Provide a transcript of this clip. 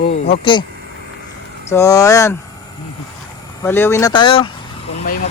Okay. So, ayan. Bali, uwi na tayo. Kung may